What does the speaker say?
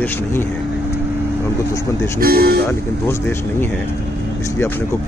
देश नहीं है, मैं उनको दुश्मन देश नहीं बोलूँगा, लेकिन दोस्त देश नहीं है, इसलिए अपने को।